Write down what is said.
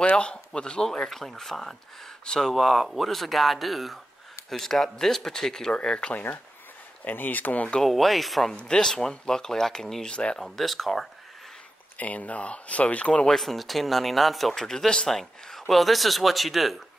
Well, with this little air cleaner, fine. So what does a guy do who's got this particular air cleaner, and he's going to go away from this one? Luckily, I can use that on this car. And so he's going away from the 1099 filter to this thing. Well, this is what you do.